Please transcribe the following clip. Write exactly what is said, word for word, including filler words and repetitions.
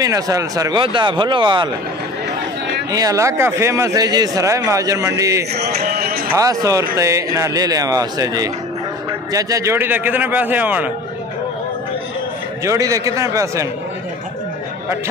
नस्ल सरगोधा भुलवाल। ये इलाका फेमस है जी सराय महाजन मंडी, खास तौर ते इन्हां ले लिया वास्ते जी। चाचा जोड़ी दे कितने पैसे होन? जोड़ी दे कितने पैसे?